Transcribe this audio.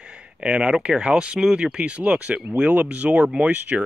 And I don't care how smooth your piece looks, it will absorb moisture.